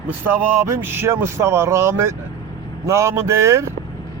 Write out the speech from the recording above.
Mustafa abim Şişe Mustafa rahmet namı değer.